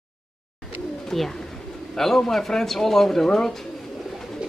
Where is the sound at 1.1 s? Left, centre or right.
Centre.